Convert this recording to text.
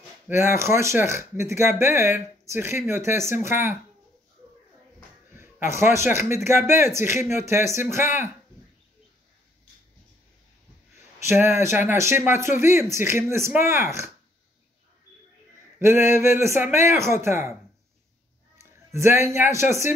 והחושך מתגבר, צריכים יותר שמחה. החושך מתגבר, צריכים יותר שמחה. שאנשים עצובים צריכים לשמוח ולשמח אותם. זה העניין של שמחה.